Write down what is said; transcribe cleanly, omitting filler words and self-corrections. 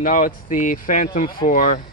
Now it's the Phantom 4.